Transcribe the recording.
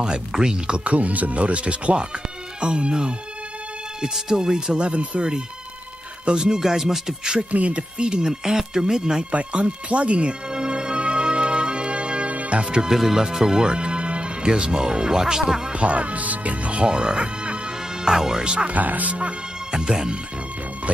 Five green cocoons and noticed his clock. Oh no. It still reads 11:30. Those new guys must have tricked me into feeding them after midnight by unplugging it. After Billy left for work, Gizmo watched the pods in horror. Hours passed, and then they